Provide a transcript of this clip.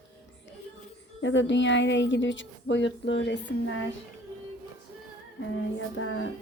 Ya da dünya ile ilgili üç boyutlu resimler ya da.